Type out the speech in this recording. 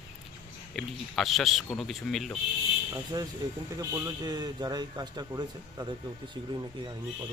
এমনি আশ্বাস কোনো কিছু মিলল? আচ্ছা, এখান থেকে বললো যে যারা এই কাজটা করেছে তাদেরকে অতি শীঘ্রই নাকি আইনি পদক্ষেপ।